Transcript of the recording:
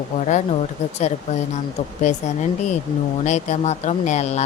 కూడా నోటికి సరిపోయినంత ఉప్పు వేసానండి. నూనె అయితే మాత్రం నీళ్ళ.